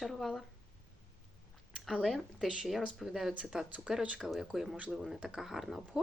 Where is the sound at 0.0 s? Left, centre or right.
Centre.